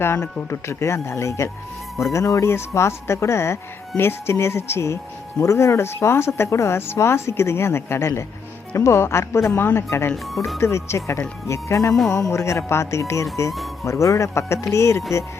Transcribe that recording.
முருகான்னு கூப்பிட்டுருக்கு அந்த அலைகள். முருகனுடைய சுவாசத்தை கூட நேசித்து நேசித்து முருகனோட சுவாசத்தை கூட சுவாசிக்குதுங்க அந்த கடல். ரொம்ப அற்புதமான கடல், கொடுத்து வச்ச கடல். எக்கணமும் முருகரை பார்த்துக்கிட்டே இருக்குது, முருகரோட பக்கத்துலேயே இருக்குது.